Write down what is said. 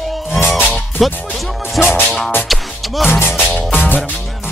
Con mucho, mucho amor. Para mañana.